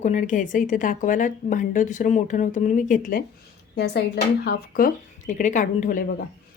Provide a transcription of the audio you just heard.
Coconut घ्यायचं. इथे दाखवायला भांडं दुसरं मोठं नव्हतं म्हणून मी घेतलं आहे. या साईडला मी हाफ कप इकडे काढून ठेवलं आहे बघा.